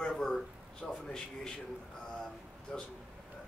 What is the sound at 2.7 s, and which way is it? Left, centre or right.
Speech, centre.